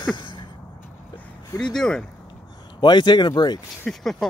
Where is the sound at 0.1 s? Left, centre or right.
Left.